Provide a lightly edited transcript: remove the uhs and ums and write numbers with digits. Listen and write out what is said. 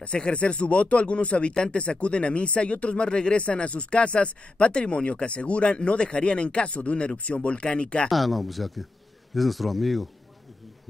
Tras ejercer su voto, algunos habitantes acuden a misa y otros más regresan a sus casas, patrimonio que aseguran no dejarían en caso de una erupción volcánica. Ah, no, pues ya que es nuestro amigo.